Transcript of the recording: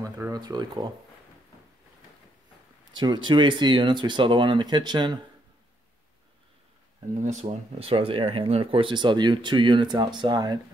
Through, it's really cool. Two AC units. We saw the one in the kitchen, and then this one, as far as the air handler. And of course, you saw the two units outside.